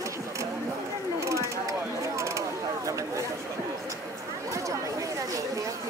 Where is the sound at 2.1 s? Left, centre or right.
Right.